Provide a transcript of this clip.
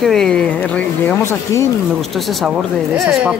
Que llegamos aquí, me gustó ese sabor de esas papas.